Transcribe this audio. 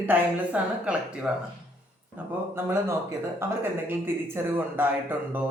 Timeless ആണ്, കളക്റ്റീവാണ്. അപ്പോൾ നമ്മൾ നോക്കിയത് അവർക്ക് എന്തെങ്കിലും തിരിച്ചറിവ് ഉണ്ടായിട്ടുണ്ടോ.